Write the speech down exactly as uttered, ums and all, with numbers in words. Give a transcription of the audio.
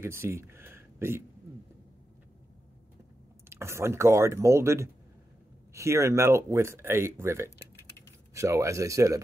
You can see the front guard molded here in metal with a rivet. So as I said, I